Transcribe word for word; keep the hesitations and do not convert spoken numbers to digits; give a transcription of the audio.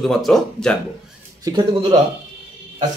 শুধুমাত্র জানবো। শিক্ষার্থী বন্ধুরা।